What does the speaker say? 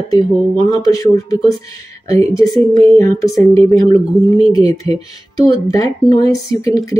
हो वहाँ पर शोर, because जैसे मैं यहाँ पर संडे में हम लोग घूमने गए थे तो that noise you can.